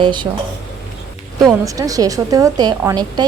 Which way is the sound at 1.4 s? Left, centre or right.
Centre.